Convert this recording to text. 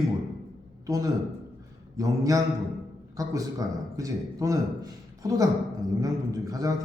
또는 영양분 갖고 있을 거 아니야. 그지? 또는 포도당, 영양분 중에 가장.